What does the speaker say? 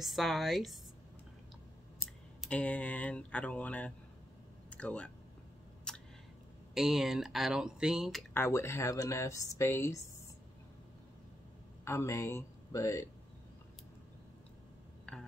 Size, and I don't want to go up. And I don't think I would have enough space. I may, but I